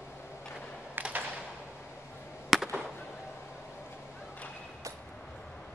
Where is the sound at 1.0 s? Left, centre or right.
Right.